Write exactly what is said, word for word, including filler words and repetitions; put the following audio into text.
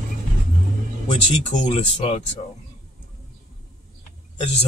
Which he cool as fuck, so I just